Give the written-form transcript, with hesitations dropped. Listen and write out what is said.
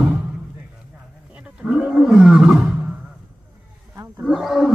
Tingnan daw.